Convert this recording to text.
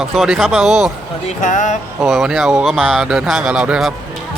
สวัสดีครับอาโอ สวัสดีครับ โอ้ยวันนี้อาโอก็มาเดินห้างกับเราด้วยครับ